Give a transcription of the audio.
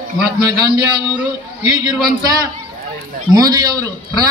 ಮಹಾತ್ಮ ಗಾಂಧಿ ಅವರು, ಈಗಿರುವಂತ ಮೋದಿಯವರು.